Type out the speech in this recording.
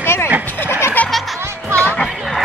Hey, right.